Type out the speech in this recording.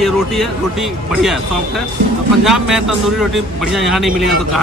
ये रोटी है, रोटी बढ़िया है, सॉफ्ट है। तो पंजाब में तंदूरी रोटी बढ़िया यहाँ नहीं मिलेगा तो कहाँ।